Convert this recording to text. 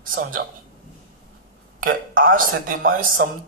સમજાવું કે આ સ્થિતિમાં એ.